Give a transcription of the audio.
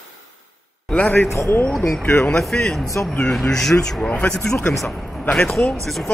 La rétro, donc on a fait une sorte de jeu, tu vois. En fait, c'est toujours comme ça. La rétro, c'est sous forme